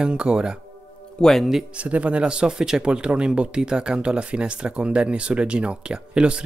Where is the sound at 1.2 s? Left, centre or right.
Left.